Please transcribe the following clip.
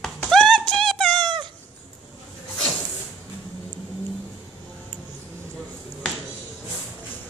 Panchita.